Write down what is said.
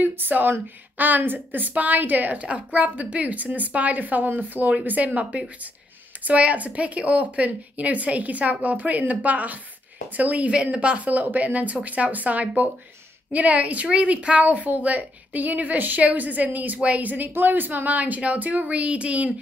Boots on, and the spider, I grabbed the boot and the spider fell on the floor. It was in my boot. So I had to pick it up and, you know, take it out. Well, I put it in the bath to leave it in the bath a little bit and then took it outside. But, you know, it's really powerful that the universe shows us in these ways, and it blows my mind. You know, I'll do a reading.